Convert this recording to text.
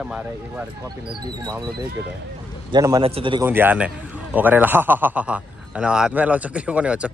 मारे एक बार काफी नजदीक मामलो देख्यो है, जण मने अच्छे तरीके ध्यान है। वो करेला, हा, हा, हा, हा। अने हाथ में लो चक्री कोनी,